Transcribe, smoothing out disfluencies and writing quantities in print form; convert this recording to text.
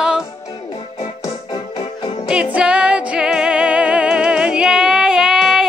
It's urgent, yeah.